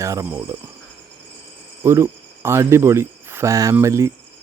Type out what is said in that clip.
വെഞ്ഞാറമൂട് ഒരു അടിപൊളി ഫാമിലി.